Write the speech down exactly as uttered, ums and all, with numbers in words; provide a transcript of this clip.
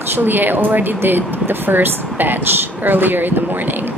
Actually, I already did the first batch earlier in the morning.